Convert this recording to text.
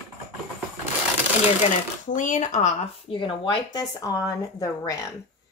And you're gonna clean off, you're gonna wipe this on the rim.